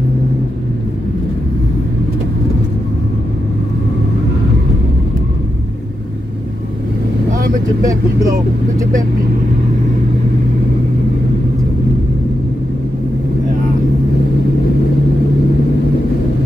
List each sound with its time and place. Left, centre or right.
7.4 s vehicle: right